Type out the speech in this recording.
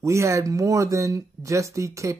We had more than just the